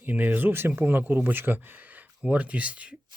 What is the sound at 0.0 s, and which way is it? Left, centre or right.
Speech, right.